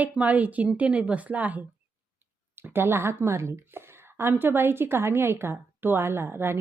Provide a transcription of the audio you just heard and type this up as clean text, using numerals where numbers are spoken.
एक माळी चिंतेने बसला आहे. त्याला हाक मारली, आमच्या बाईची कहाणी ऐका. तो आला. राणी.